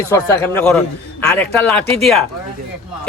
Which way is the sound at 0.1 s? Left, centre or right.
Centre.